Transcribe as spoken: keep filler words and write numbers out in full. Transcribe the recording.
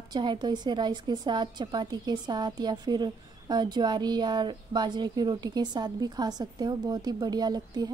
चाहे तो इसे राइस के साथ, चपाती के साथ या फिर ज्वारी या बाजरे की रोटी के साथ भी खा सकते हो, बहुत ही बढ़िया लगती है।